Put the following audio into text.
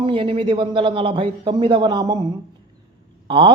849వ నామం.